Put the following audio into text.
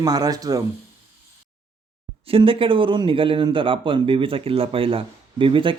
महाराष्ट्र. सिंदखेडवरून निघाल्यानंतर आपण बीबीचा किल्ला पाहिला. बीबीचा.